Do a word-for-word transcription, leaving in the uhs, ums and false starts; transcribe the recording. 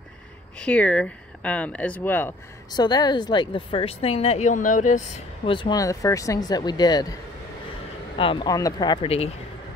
here um, as well. So that is like the first thing that you'll notice was one of the first things that we did um, on the property.